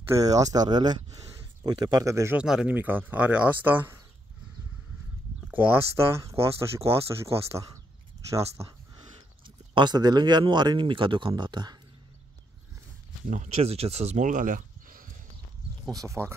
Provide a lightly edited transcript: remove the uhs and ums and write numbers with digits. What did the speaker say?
Astea rele. Uite, partea de jos n-are nimic. Are asta, cu asta, cu asta și cu asta și cu asta. Și asta. Asta de lângă ea nu are nimic deocamdată. Nu. Ce ziceți, să smulg alea? Cum să fac?